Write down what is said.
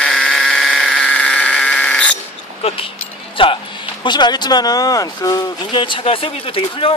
끄기. 자, 보시면 알겠지만은 그 굉장히 차가 세비도 되게 훌륭한.